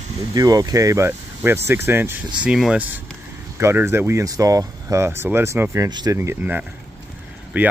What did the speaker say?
They do okay, but we have 6-inch seamless gutters that we install. So let us know if you're interested in getting that. But yeah,